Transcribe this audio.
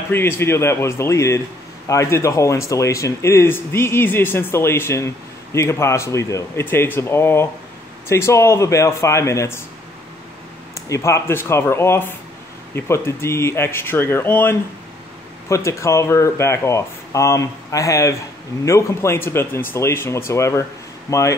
Previous video that was deleted, I did the whole installation. It is the easiest installation you could possibly do. It takes all of about 5 minutes. You pop this cover off, you put the DX trigger on, put the cover back off. I have no complaints about the installation whatsoever. My